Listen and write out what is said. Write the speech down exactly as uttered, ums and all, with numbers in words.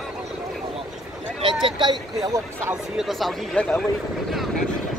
誒隻雞佢有個哨子嘅，個哨子而家就喺威。